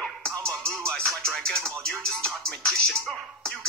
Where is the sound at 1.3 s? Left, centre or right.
Centre.